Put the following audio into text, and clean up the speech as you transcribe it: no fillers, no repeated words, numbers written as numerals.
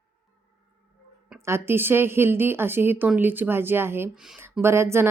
अतिशय हेल्दी अशी ही तोंडलीची भाजी आहे. बऱ्याच जणांना.